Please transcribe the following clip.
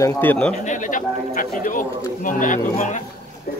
Đang tiết nữa. នេះលេចអត់វីដេអូមកនេះអត់មកណា។